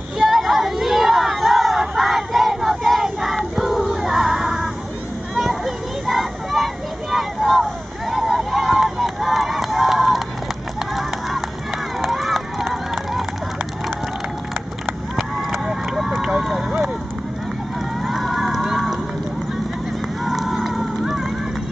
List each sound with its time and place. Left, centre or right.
0.2 s a sound: centre
6.0 s vehicle: centre
11.0 s a sound: centre
12.0 s run: centre
15.6 s run: centre
16.3 s vehicle: centre
18.0 s crowd: centre
20.2 s run: centre